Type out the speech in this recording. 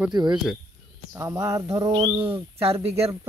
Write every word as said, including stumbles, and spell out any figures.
ক্ষতি হয়েছে? আমার ধরুন চার বিঘের।